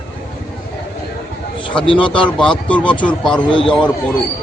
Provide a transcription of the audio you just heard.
স্বাধীনতার ৭২ বছর পার হয়ে যাওয়ার পরও।